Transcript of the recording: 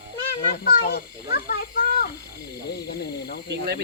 แม่มาปล่อย มาปล่อยโฟม นี่เด้อีกอันหนึ่งนี่น้อง ปิงเลย